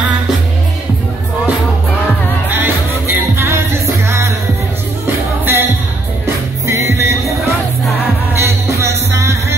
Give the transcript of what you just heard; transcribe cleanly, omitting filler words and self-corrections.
And I just got that feeling. And plus I.